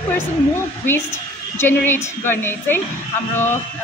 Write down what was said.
Percent more West generate गर्ने चाहिँ हाम्रो।